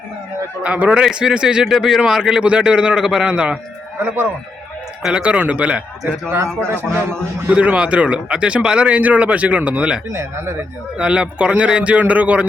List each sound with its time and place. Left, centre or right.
0.6 s a man's voice: centre
4.0 s speech: right
5.0 s a man's voice: centre
6.3 s a man's voice: right
7.5 s a man's voice: centre